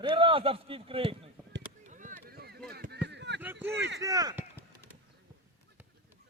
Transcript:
Три рази вспів крикнуть. Страхуйся!